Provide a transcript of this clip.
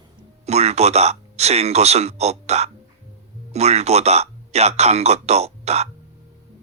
물보다 센 것은 없다. 물보다 약한 것도 없다.